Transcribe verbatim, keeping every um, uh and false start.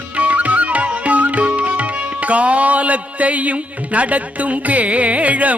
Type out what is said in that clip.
காலத்தையும் நடத்தும் வேழ.